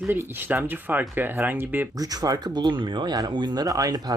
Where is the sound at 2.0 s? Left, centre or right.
Right.